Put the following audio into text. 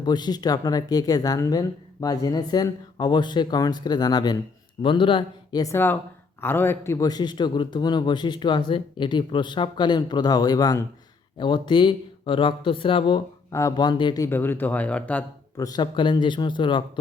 বৈশিষ্ট্য আপনারা কে কে জানবেন বা জেনেছেন অবশ্যই কমেন্টস করে জানাবেন। বন্ধুরা, এছাড়াও আরও একটি বৈশিষ্ট্য, গুরুত্বপূর্ণ বৈশিষ্ট্য আছে, এটি প্রস্রাবকালীন প্রদাহ এবং অতি রক্তস্রাবও বন্ধে এটি ব্যবহৃত হয়। অর্থাৎ প্রস্রাবকালীন যে সমস্ত রক্ত